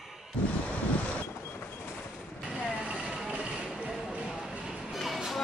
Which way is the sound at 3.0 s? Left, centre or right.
Centre.